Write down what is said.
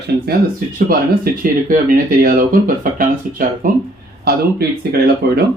அந்த ஸ்டிச் பாருங்க, ஸ்டிச் இருக்கு அப்படின்னு தெரியாத அளவுக்கு ஒரு பெர்ஃபெக்டான ஸ்டிச்சாக இருக்கும். அதுவும் ப்ளீட்ஸ் கடையில் போயிடும்.